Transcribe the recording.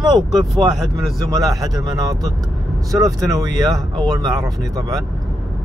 موقف واحد من الزملاء أحد المناطق، سولفت أنا وياه أول ما عرفني طبعا.